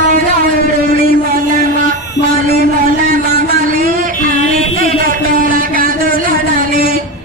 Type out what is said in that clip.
ମଲି ମଲା ମଲି ମଲି ଆଣିଛି ଗୋପଳା କାନ୍ଦୁଲ ଡାଲି।